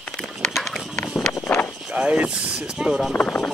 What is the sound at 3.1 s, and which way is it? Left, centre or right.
Speech, left.